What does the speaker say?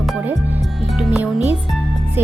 করে একটু মেয়োনিজ।